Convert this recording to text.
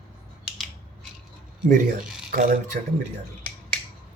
మిరియాలు, కాలా మిర్చి అంటే మిరియాలు.